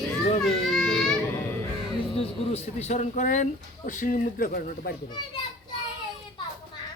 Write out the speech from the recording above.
গুরবে নমঃ। নিজ নিজ গুরু স্মৃতি স্মরণ করেন, অশ্বিনী মুদ্রা করেন, ওটা বাইর করেন।